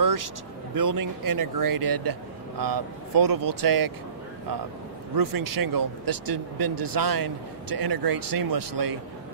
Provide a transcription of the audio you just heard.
First building integrated photovoltaic roofing shingle that's been designed to integrate seamlessly.